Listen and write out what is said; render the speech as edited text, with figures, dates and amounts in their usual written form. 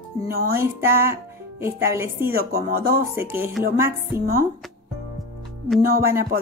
No está establecido como 12, que es lo máximo, no van a poder.